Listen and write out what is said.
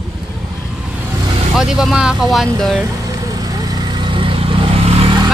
O, di ba mga ka-wonder?